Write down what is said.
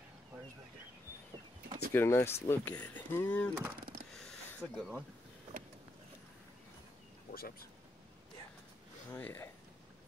Where's back there? Let's get a nice look at him. That's a good one. Forceps. Yeah. Oh yeah.